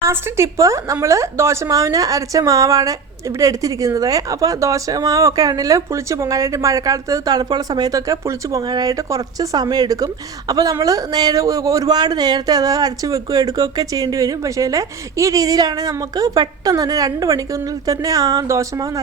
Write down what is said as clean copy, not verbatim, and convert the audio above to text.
Last tip, നമ്മൾ ദോശമാവിന് അരച്ച മാവാണ് ഇവിടെ എടുത്തിരിക്കുന്നത്. അപ്പോൾ ദോശമാവൊക്കെ ആണെങ്കിൽ പുളിച്ച് പൊങ്ങാനായിട്ട് മഴക്കാലത്ത് തണുപ്പുള്ള സമയത്തൊക്കെ പുളിച്ച് പൊങ്ങാനായിട്ട് കുറച്ച് സമയം എടുക്കും. അപ്പോൾ നമ്മൾ നേരെ ഒരുപാട് നേരത്തെ അത് അരച്ച് വെക്കുകയോ എടുക്കുകയൊക്കെ ചെയ്യേണ്ടി വരും. പക്ഷേ ഈ രീതിയിലാണെങ്കിൽ നമുക്ക് പെട്ടെന്ന് തന്നെ 2 മണിക്കൂറിൽ തന്നെ ആ ദോശമാവ്.